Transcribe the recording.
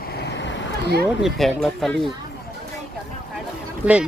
โอ้นี่แผงลอตเตอรี่ เลข